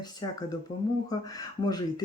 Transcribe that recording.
Всяка допомога може йти.